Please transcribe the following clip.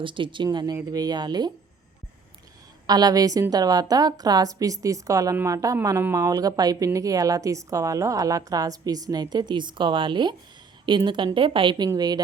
Stitching అనేది వేయాలి. అలా వేసిన తర్వాత క్రాస్ పీస్ తీసుకోవాలన్నమాట. మనం మామూలుగా పైపింగ్కి ఎలా తీసుకోవాలో అలా క్రాస్ పీస్ని అయితే తీసుకోవాలి. ఎందుకంటే పైపింగ్ వేయడానికి.